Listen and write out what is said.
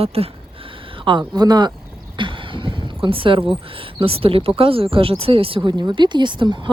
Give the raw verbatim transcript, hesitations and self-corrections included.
А, вона консерву на столі показує, каже, це я сьогодні в обід їстиму.